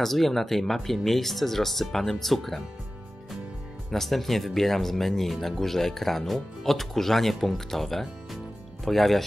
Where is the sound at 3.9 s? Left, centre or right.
Centre.